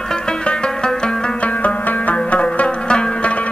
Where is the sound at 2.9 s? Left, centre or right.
Left.